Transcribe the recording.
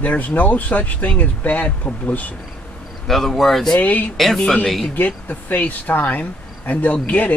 There's no such thing as bad publicity. In other words, they infamy. Need to get the FaceTime, and they'll get